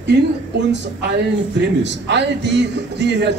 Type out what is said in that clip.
In uns allen drin ist. All die, die hier